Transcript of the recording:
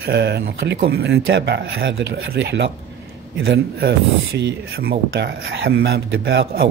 نخليكم نتابع هذه الرحلة إذن في موقع حمام دباغ أو.